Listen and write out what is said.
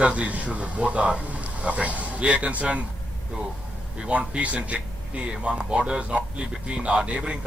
These issues with both our friends. We are concerned we want peace and tranquility among borders, not only between our neighboring.